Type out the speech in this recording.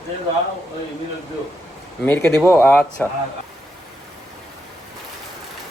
মীরকে দিব। আচ্ছা।